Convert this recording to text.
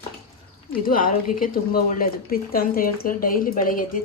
ಇದು ಆರೋಗ್ಯಕ್ಕೆ ತುಂಬ ಒಳ್ಳೆಯದು. ಪಿತ್ತ ಅಂತ ಹೇಳ್ತೀವಿ. ಡೈಲಿ ಬೆಳಗ್ಗೆ ಎದ್ದಿದ.